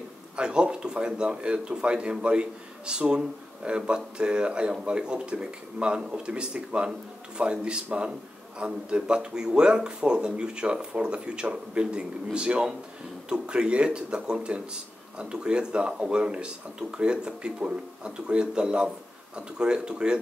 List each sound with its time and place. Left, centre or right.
0.4 s a man's voice: centre